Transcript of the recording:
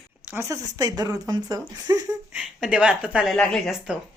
असंच असतंय दररोज आमचं. पण देवा आता चालायला लागले जास्त.